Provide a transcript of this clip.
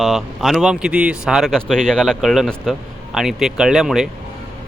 अणुबॉम्ब किती सहारक असतो हे जगाला कळलं नसतं आणि ते कळल्यामुळे.